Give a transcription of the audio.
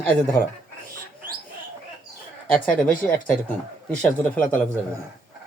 এই যে ধরো, এক সাইডে বেশি এক সাইডে কম, নিঃশ্বাস জোরে ফেলা তাহলে বোঝা যাবে না।